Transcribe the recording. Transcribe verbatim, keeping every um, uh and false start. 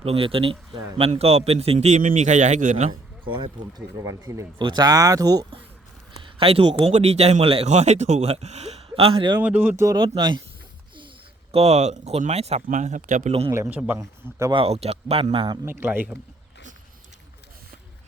ลงจากตัวนี้ ใช่ มันก็เป็นสิ่งที่ไม่มีใครอยากให้เกิดเนาะ ใช่ขอให้ผมถูกรางวัลที่หนึ่ง โอ้สาธุ ใครถูกผมก็ดีใจหมดแหละ ขอให้ถูกอะอ่ะเดี๋ยวเรามาดูตัวรถหน่อย ก็ขนไม้สับมาครับ จะไปลงแหลมฉบัง แต่ว่าออกจากบ้านมาไม่ไกลครับ